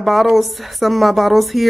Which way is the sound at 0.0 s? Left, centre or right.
Centre.